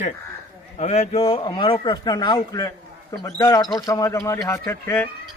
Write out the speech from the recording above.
છે. હવે જો અમારો પ્રશ્ન ના ઉકલે તો બધા રાઠોડ સમાજ અમારી હાથે છે.